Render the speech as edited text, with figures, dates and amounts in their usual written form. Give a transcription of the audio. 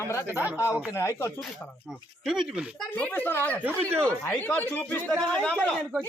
కదా? ఓకే, నేను I card చూపిస్తాను. చూపించు ముందు. చూపిస్తాను, ఆగండి. చూపించు. I card చూపిస్తే.